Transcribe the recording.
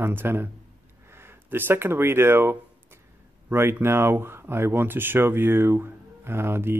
antenna. The second video right now, I want to show you the